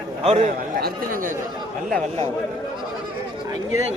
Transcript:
அவரு வரல வரல. அங்கேதான்.